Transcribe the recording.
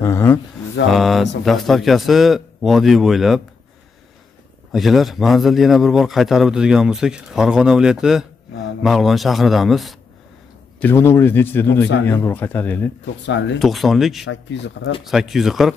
Aha. Доставка si vodiy bo'ylab. Akalar, manzilni yana bir bor qaytarib o'tadigan bo'lsak, Farg'ona viloyati Marg'ilon shahridamiz. Telefon nomeringiz necha dedi aka? Yana bir bor qaytaraylik. 90lik. 90lik. 840. 840.